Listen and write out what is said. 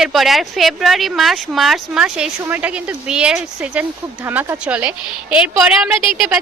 এরপরে আর ফেব্রুয়ারি মাস, মার্চ মাস, এই সময়টা কিন্তু বিয়ের সিজন খুব ধামাকা চলে। এরপরে আমরা দেখতে পাচ্ছি।